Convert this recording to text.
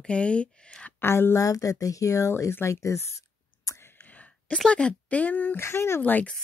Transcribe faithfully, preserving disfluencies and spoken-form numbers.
Okay. I love that the heel is like this, it's like a thin kind of like